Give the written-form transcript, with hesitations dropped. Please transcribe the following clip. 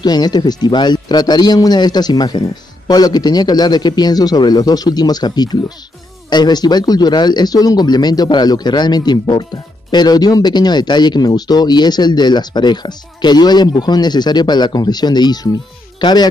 En este festival tratarían una de estas imágenes, por lo que tenía que hablar de qué pienso sobre los dos últimos capítulos. El festival cultural es solo un complemento para lo que realmente importa, pero dio un pequeño detalle que me gustó y es el de las parejas, que dio el empujón necesario para la confesión de Izumi. Cabe